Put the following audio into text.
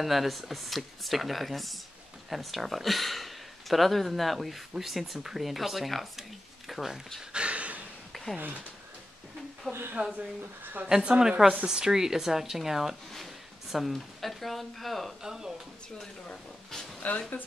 And that is a significant, and a Starbucks. But other than that, we've seen some pretty interesting. Public housing. Correct. Okay. Public housing. And someone across the street is acting out some Edgar Allan Poe. Oh, it's really adorable. I like this.